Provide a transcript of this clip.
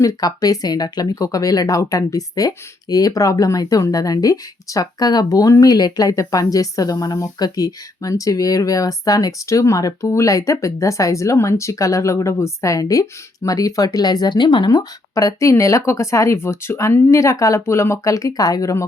మీరు కప్పేసేయండి. అట్లా మీకు ఒకవేళ డౌట్ అనిపిస్తే ఏ ప్రాబ్లం అయితే ఉండదండి. చక్కగా బోన్ మీల్ ఎట్లయితే పనిచేస్తుందో మన మొక్కకి మంచి వేరు వ్యవస్థ, నెక్స్ట్ మరి పువ్వులు అయితే పెద్ద సైజులో మంచి కలర్లో కూడా పూస్తాయండి. మరి ఈ ఫర్టిలైజర్ని మనము ప్రతి నెలకొకసారి ఇవ్వచ్చు. అన్ని రకాల పూల మొక్కలకి, కాయగూర.